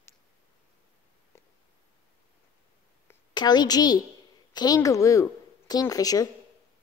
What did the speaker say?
Kelly G, Kangaroo, Kingfisher.